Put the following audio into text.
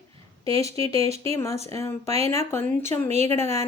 Tasty tasty పైన కొంచెం మీగడ కానీ.